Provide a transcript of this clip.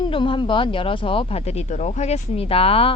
룸 한번 열어서 봐드리도록 하겠습니다.